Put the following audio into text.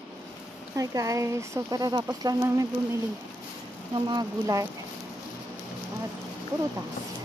Hi guys, so katatapos lang namin bumili ng mga gulay at prutas.